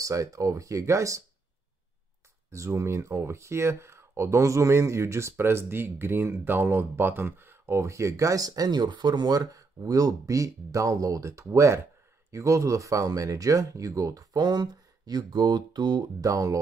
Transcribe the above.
Over here, guys. Zoom in over here, or don't zoom in, you just press the green download button over here, guys, and your firmware will be downloaded. Where? You go to the file manager, you go to phone, you go to download.